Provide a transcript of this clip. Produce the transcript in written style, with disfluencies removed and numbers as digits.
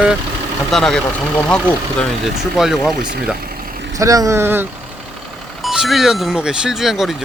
간단하게 다 점검하고 그 다음에 이제 출고하려고 하고 있습니다. 차량은 11년 등록에 실주행거리 이제